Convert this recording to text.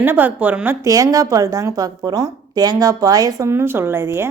என்ன பார்க்க போகிறோம்னா தேங்காய் பால் தாங்க பார்க்க போகிறோம். தேங்காய் பாயசம்னு சொல்லலாம் இதைய.